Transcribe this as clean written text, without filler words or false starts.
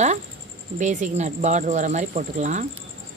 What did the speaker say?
Basic not border வர மாதிரி போட்டுக்கலாம்.